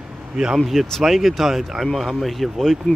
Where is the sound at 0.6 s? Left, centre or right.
Centre.